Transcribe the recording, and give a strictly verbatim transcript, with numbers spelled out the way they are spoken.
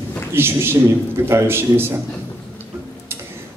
Ищущими, пытающимися.